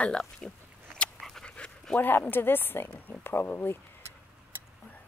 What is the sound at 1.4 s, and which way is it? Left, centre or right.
Dog, centre.